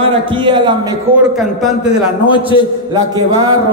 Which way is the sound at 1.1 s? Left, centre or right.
Centre.